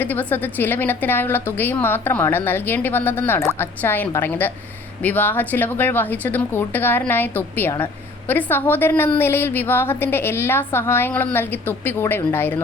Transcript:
ദിവസത്തെ ചിലവിനത്തിനായുള്ള തുകയും മാത്രമാണ് നൽകേണ്ടി വന്നതെന്നാണ് അച്ചായൻ പറഞ്ഞത്. വിവാഹ ചിലവുകൾ വഹിച്ചതും കൂട്ടുകാരനായ തൊപ്പിയാണ്. ഒരു സഹോദരൻ എന്ന നിലയിൽ വിവാഹത്തിന്റെ എല്ലാ സഹായങ്ങളും നൽകി തൊപ്പി കൂടെ ഉണ്ടായിരുന്നു.